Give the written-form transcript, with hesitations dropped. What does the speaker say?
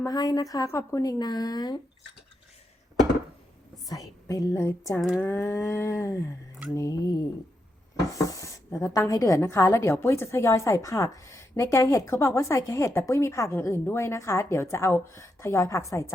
มาให้นะคะ ขอบคุณอีกนะ ใส่ไปเลยจ้า นี่ แล้วก็ตั้งให้เดือดนะคะ แล้วเดี๋ยวปุ้ยจะทยอยใส่ผัก ในแกงเห็ดเขาบอกว่าใส่แค่เห็ดแต่ปุ้ยมีผักอย่างอื่นด้วยนะคะ เดี๋ยวจะเอาทยอยผักใส่